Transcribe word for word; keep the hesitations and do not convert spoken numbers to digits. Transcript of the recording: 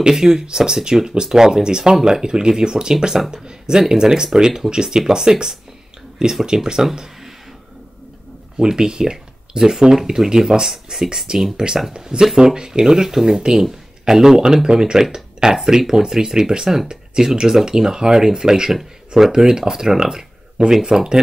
If you substitute with twelve in this formula, it will give you fourteen percent. Then in the next period, which is t plus six, this fourteen percent will be here. Therefore, it will give us sixteen percent. Therefore, in order to maintain a low unemployment rate at three point three three percent, this would result in a higher inflation for a period after another, moving from ten.